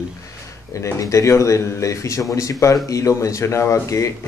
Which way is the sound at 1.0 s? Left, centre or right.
Left.